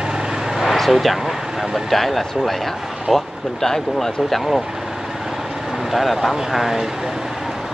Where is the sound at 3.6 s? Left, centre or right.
Centre.